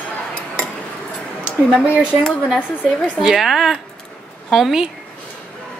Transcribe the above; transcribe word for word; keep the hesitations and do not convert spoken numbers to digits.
Remember you're sharing with Vanessa, save her some. Yeah. Homie.